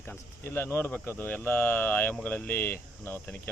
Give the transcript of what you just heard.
ಇಲ್ಲ, ನೋಡಬೇಕದು ಎಲ್ಲ ಆಯಾಮಗಳಲ್ಲಿ ನಾವು ತನಿಖೆ.